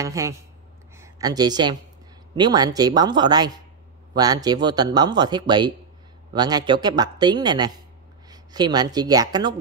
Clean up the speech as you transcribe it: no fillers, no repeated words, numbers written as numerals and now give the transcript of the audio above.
Ha. Anh chị xem, nếu mà anh chị bấm vào đây và anh chị vô tình bấm vào thiết bị và ngay chỗ cái bật tiếng này nè, khi mà anh chị gạt cái nút.